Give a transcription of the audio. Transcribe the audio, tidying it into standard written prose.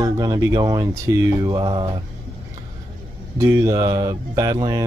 We're going to be going to do the Badlands.